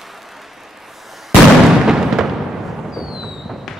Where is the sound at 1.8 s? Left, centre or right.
Centre.